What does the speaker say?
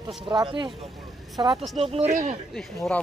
Terus berarti 120.000. Ih, murah.